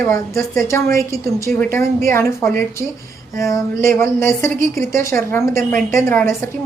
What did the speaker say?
ठेवा, त्याच्यामुळे की तुमची व्हिटॅमिन बी आणि फॉलेटची लेवल नैसर्गिकरित्या शरीरामध्ये मेंटेन राहण्यासाठी.